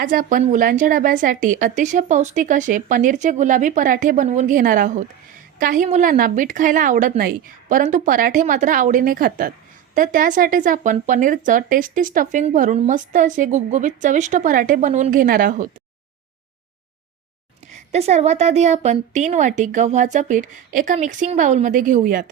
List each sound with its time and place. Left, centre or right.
0.0 s speech: right
17.9 s speech: right